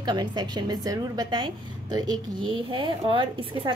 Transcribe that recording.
Comment section में ज़रूर बताएं। तो एक ये है और इसके साथ।